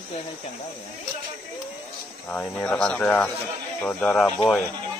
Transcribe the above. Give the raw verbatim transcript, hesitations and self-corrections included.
Nah, ini rekan saya, Saudara Boy.